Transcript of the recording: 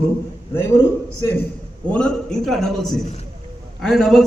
Driver safe, owner ఇంకా double safe. ఆయన double.